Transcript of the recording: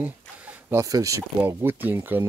La fel și cu aguti, încă nu.